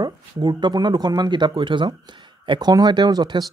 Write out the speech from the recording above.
গুৰুত্বপূৰ্ণ দুখনমান কিতাপ কৈ থৈ যাওঁ। এখন হয় তেওঁৰ যথেষ্ট।